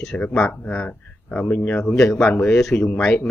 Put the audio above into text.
Chia sẻ các bạn, mình hướng dẫn các bạn mới sử dụng máy.